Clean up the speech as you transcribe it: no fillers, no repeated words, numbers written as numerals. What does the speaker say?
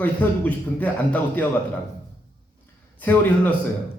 태워주고 싶은데 안 타고 뛰어가더라고요. 세월이 흘렀어요.